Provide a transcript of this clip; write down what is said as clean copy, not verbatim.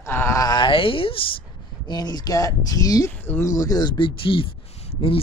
Eyes, and he's got teeth. Ooh, look at those big teeth. And he's